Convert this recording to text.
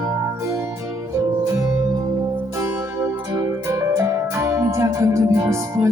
Ми дякуємо Тобі, Господь.